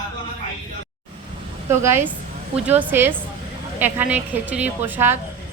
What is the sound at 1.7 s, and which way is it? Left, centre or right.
A woman's voice, centre.